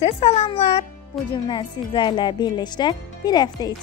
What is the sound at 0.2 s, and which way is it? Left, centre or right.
Speech, centre.